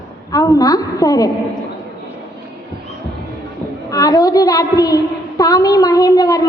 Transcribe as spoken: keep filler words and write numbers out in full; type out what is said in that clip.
అవునా, సరే. ఆ రోజు రాత్రి టామీ మహేంద్రవర్మ.